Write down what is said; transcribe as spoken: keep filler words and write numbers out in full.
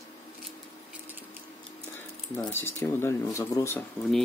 Да, система дальнего заброса в ней.